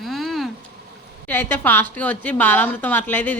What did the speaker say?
అయితే ఫాస్ట్గా వచ్చి బాలామృతం అట్లయితే.